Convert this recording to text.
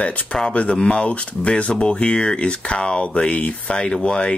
That's probably the most visible here is called the Fadeaway.